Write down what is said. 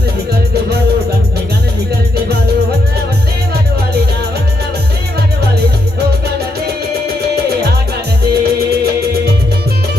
કરતે ભરો ગણતી ગણતી કરતે ભરો વનરા વને વનવાલી ના વનરા વને વનવાલી ઓ ગણતી હા ગણતી.